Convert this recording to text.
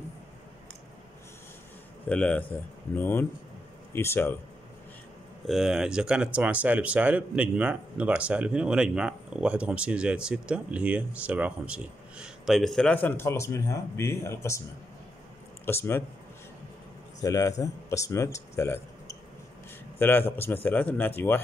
3 نون يساوي، إذا كانت طبعا سالب سالب نجمع، نضع سالب هنا ونجمع 51 زائد 6 اللي هي 57. طيب الثلاثة نتخلص منها بالقسمة، قسمة 3 قسمة 3، 3 قسمة 3 الناتج 1.